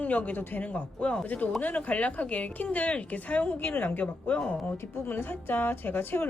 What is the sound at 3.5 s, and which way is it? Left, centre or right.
Speech, left.